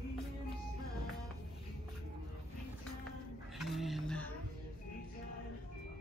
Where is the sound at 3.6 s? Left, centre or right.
Centre.